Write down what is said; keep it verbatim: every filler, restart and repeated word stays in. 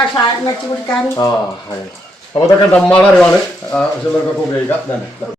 കഷായം വെച്ച് കുടിക്കാൻ. ആ, അതെ. അപ്പൊ ഇതൊക്കെ നമ്മളുടെ അറിവാണ്. ആവശ്യമുള്ളവർക്കൊക്കെ ഉപയോഗിക്കാം. തന്നെ.